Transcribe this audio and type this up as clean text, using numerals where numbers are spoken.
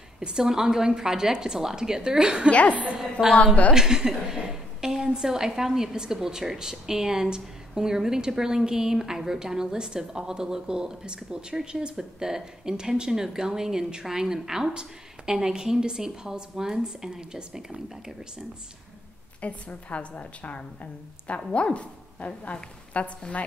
It's still an ongoing project. It's a lot to get through. Yes, it's a long book. And so I found the Episcopal Church, and when we were moving to Burlingame, I wrote down a list of all the local Episcopal churches with the intention of going and trying them out. And I came to St. Paul's once, and I've just been coming back ever since. It sort of has that charm and that warmth. That's been my